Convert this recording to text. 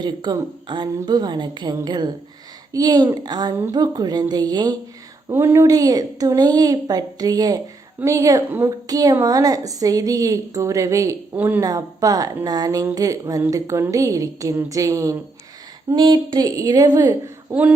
இருக்கும் அன்பு வணக்கங்கள். என் அன்பு குழந்தையே, உன்னுடைய துணையை பற்றிய மிக முக்கியமான செய்தியை கூறவே உன் அப்பா நான் இங்கு வந்து கொண்டு இருக்கின்றேன். நேற்று இரவு உன்